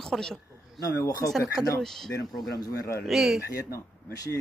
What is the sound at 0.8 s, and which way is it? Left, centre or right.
Speech, left.